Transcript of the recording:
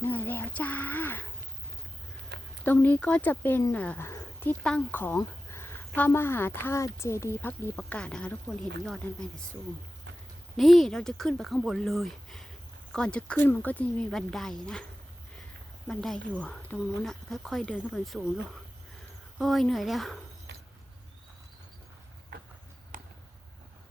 เหนื่อยแล้วจ้า ตรงนี้ก็จะเป็น ที่ตั้งของ พระมหาธาตุเจดีย์ภักดีประกาศนะคะ ทุกคนเห็นยอดนั้นไหมเดี๋ยวซูม นี่เราจะขึ้นไปข้างบนเลย ก่อนจะขึ้นมันก็จะมีบันไดนะ บันไดอยู่ตรงนู้นอะค่อยๆเดินขึ้นบนสูงอยู่ โอ้ยเหนื่อยแล้ว